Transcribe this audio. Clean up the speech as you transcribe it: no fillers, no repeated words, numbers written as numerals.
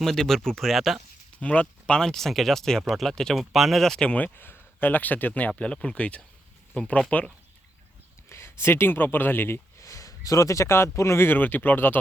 मध्ये भरपूर फळे. आता मुळात पानांची संख्या जास्त आहे ह्या प्लॉटला, त्याच्यामुळे पानं जास्त असल्यामुळे काही लक्षात येत नाही आपल्याला फुलकळीचं, पण proper setting proper झालेली. सुरुवातीच्या काळात पूर्ण विगरवरती प्लॉट जातात.